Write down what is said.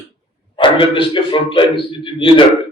বাংলাদেশকে frontline city নিয়ে যাবে।